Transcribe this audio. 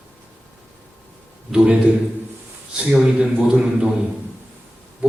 노래든 수영이든 모든 운동이.